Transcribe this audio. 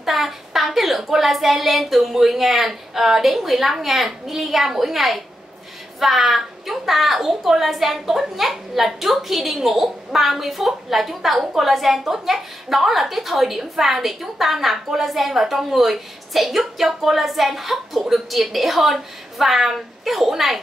Ta tăng cái lượng collagen lên từ 10.000 đến 15.000 mg mỗi ngày. Và chúng ta uống collagen tốt nhất là trước khi đi ngủ 30 phút là chúng ta uống collagen tốt nhất. Đó là cái thời điểm vàng để chúng ta nạp collagen vào trong người, sẽ giúp cho collagen hấp thụ được triệt để hơn. Và cái hũ này.